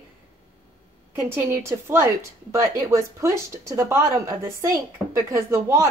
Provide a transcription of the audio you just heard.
continued to float, but it was pushed to the bottom of the sink because the water